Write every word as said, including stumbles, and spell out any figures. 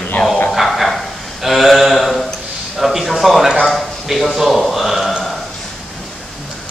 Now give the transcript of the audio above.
อ๋อครับครับเอ่อ เอ่อปิกัสโซนะครับปิกัสโซเอ่อ